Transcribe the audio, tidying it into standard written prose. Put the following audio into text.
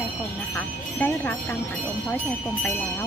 กงนะคะ ได้รับกังหันองค์พ่อแชกงไปแล้ว